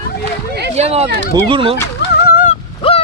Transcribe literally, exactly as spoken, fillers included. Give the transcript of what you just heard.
Yem abi. Bulgur mu?